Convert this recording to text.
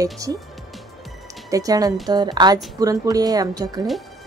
याची. त्याच्यानंतर आज पुरणपोळी आहे आमच्याकडे.